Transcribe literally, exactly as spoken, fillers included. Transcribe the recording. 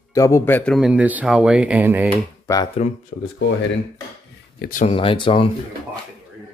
Double bedroom in this hallway and a bathroom. So let's go ahead and get some lights on.